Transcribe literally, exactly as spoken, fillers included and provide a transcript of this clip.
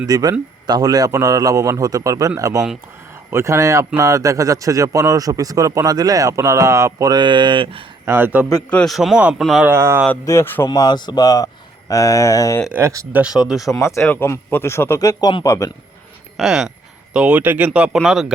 দিবেন, তাহলে আপনারা লাভবান হতে পারবেন। এবং ওইখানে আপনার দেখা যাচ্ছে যে পনেরোশো পিস করে পোনা দিলে আপনারা পরে হয়তো বিক্রয়ের সময় আপনারা দু একশো মাছ বা এক দেড়শো দুইশো মাছ এরকম প্রতি শতকে কম পাবেন। হ্যাঁ, তো ওইটা কিন্তু আপনার।